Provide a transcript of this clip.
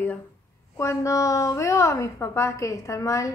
Cuando veo a mis papás que están mal,